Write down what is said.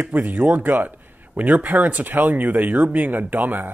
With your gut. When your parents are telling you that you're being a dumbass.